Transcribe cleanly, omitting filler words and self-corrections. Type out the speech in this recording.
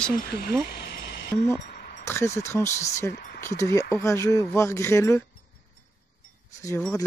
Sont plus blancs. Vraiment très étrange ce ciel qui devient orageux, voire grêleux. Ça devient voir de